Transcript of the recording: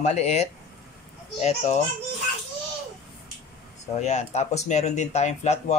Maliit. Ito. So, yan. Tapos meron din tayong flat.